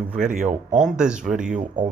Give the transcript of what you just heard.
Video. On this video, I'll